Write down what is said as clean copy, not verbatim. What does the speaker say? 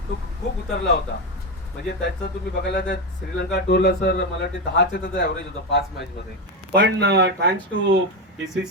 तो खूप उतरला होता. म्हणजे त्याचं तुम्ही बघायला तर श्रीलंका टूरला सर मला वाटते 10चे त्याचं ॲव्हरेज होतं 5 मॅचमध्ये. पण thanks to BCCI.